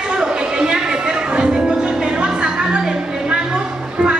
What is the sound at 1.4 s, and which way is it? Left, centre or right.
Music, right.